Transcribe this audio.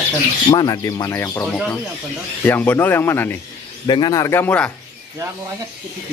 Mana di mana yang promo? Yang bondol yang mana nih? Dengan harga murah. Ya murahnya sedikit.